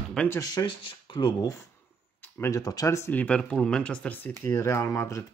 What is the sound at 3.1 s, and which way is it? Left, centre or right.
Speech, left.